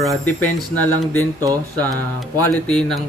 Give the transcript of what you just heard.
Depends na lang din to sa quality ng